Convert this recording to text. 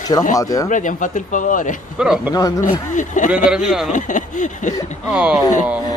Ce la fate? Però ti hanno fatto il favore. Però No, non. Vuoi andare a Milano? Oh.